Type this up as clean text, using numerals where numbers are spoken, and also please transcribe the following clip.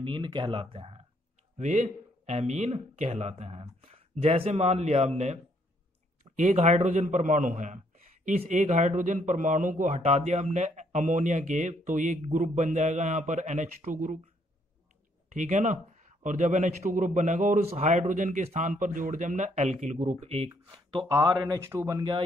Amine कहलाते हैं, वे amine कहलाते हैं। जैसे मान लिया हमने एक हाइड्रोजन परमाणु है, इस एक हाइड्रोजन परमाणु को हटा दिया हमने अमोनिया के, तो ये ग्रुप बन जाएगा यहाँ पर NH2 group, ठीक है ना। और जब NH2 group बनेगा और उस हाइड्रोजन के स्थान पर जोड़ दिया हमने एल्किल ग्रुप एक, तो RNH2 बन गया।